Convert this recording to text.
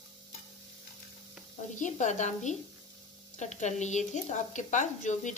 और ये बादाम भी कट कर लिए थे। तो आपके पास जो भी।